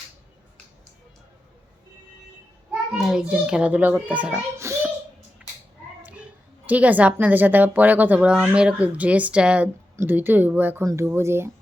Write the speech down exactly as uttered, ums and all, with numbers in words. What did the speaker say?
আর একজন খেলাধুলা করতেছে। ঠিক আছে, আপনাদের সাথে আবার পরে কথা বলবো। আমার মেয়ের ড্রেসটা ধুইতে হইব, এখন ধুবো যে।